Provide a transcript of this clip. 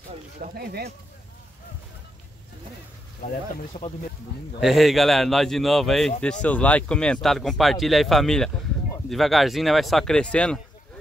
Tá sem vento. Galera, tamo ali só pra dormir. Domingão. Ei, galera, nós de novo aí. Deixa seus likes, comentários, compartilha aí, família. Devagarzinho, né? Vai só crescendo.